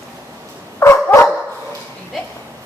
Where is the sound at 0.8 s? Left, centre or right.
Left.